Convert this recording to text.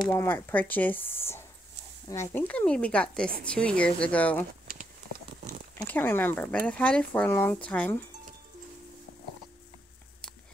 Walmart purchase, and I think I maybe got this 2 years ago. I can't remember, but I've had it for a long time.